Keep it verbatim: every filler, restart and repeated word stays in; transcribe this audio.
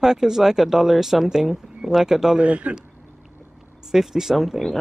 Pack is like a dollar something, like a dollar fifty something.